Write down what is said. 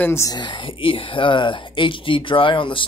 HD dry on the